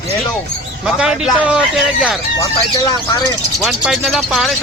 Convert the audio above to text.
Yellow. Magkano dito, Sir Edgar? 1.5 na lang, pare. 1.5 na lang, pare.